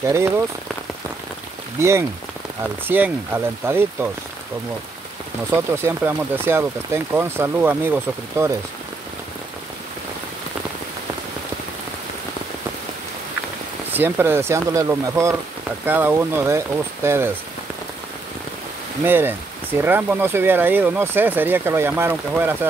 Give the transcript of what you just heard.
Queridos, bien, al 100, alentaditos, como nosotros siempre hemos deseado que estén con salud, amigos suscriptores. Siempre deseándole lo mejor a cada uno de ustedes. Miren, si Rambo no se hubiera ido, no sé, sería que lo llamaron que fuera a hacer.